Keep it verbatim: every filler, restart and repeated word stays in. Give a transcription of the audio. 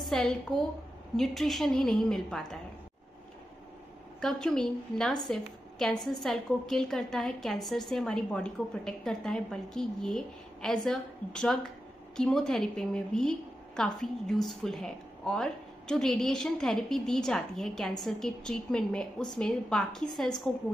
Cell को nutrition ही नहीं मिल पाता है। करक्यूमिन ना सिर्फ कैंसर सेल को किल करता है, कैंसर से हमारी बॉडी को प्रोटेक्ट करता है, बल्कि ये as a drug chemotherapy में भी काफ़ी यूजफुल है। और जो रेडिएशन थेरेपी दी जाती है कैंसर के ट्रीटमेंट में, उसमें बाकी सेल्स को।